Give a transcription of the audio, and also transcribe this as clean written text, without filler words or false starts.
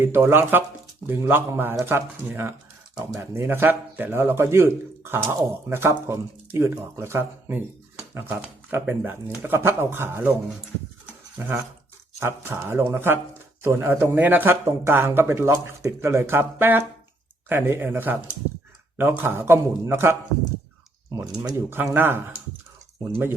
ตัวล็อกครับ ดึงล็อกออกมาแล้วครับนี่ฮะออกแบบนี้นะครับ แต่แล้วเราก็ยืดขาออกนะครับ ผมยืดออกเลยครับ นี่นะครับ ก็เป็นแบบนี้แล้วก็พับเอาขาลง นะฮะ พับขาลงนะครับ ส่วนเอาตรงนี้นะครับ ตรงกลางก็เป็นล็อกติดกันเลยครับ แป๊บ แค่นี้เองนะครับ แล้วขาก็หมุนนะครับ หมุนมาอยู่ข้างหน้า หมุนมาอยู่